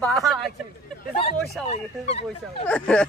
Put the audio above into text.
Actually, this is a post shower. This is a post shower.